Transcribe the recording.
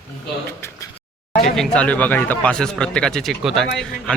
Checking चालू आहे बघा इथं. पासेस प्रत्येकाचे चेक होत आहे. आणि.